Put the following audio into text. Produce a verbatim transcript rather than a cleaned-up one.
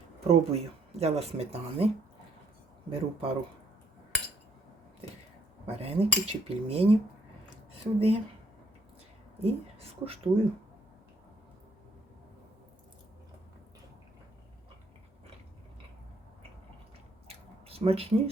Пробую. Взяла сметани, беру пару тих вареників чи пельменів сюди і скуштую. Смачні.